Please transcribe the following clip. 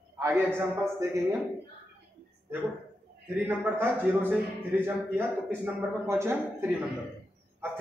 आगे एग्जांपल्स देखेंगे। देखो 3 नंबर था, 0 से 3 जंप किया तो किस नंबर पर पहुंचे हम, 3 नंबर पर। अब।